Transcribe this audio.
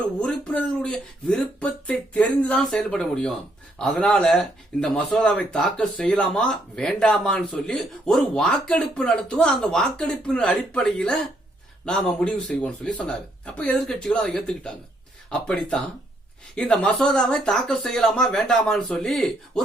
உறுப்பினர்களுடைய விருப்பத்தை தெரிந்துதான் செயல்பட முடியும். அதனால இந்த மசோதாவை தாக்கல் செய்யலாமா வேண்டாமான்னு சொல்லி ஒரு வாக்கெடுப்பு நடத்துவோம். அந்த வாக்கெடுப்பின் அடிப்படையில நாம முடிவு செய்வோம்னு சொல்லி சொன்னாரு. அப்ப எதிர்க்கட்சிகளும் அதை ஏத்துக்கிட்டாங்க. அப்படித்தான் இந்த மசோதாவை தாக்கல் செய்யலாமா வேண்டாமான்னு சொல்லி ஒரு